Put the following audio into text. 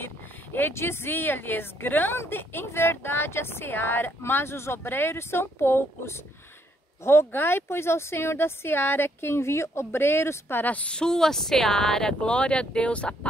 E dizia-lhes: grande em verdade a seara, mas os obreiros são poucos. Rogai, pois, ao Senhor da seara que envie obreiros para a sua seara. Glória a Deus. A